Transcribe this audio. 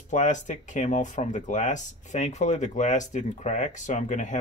Plastic came off from the glass. Thankfully, the glass didn't crack, so I'm gonna have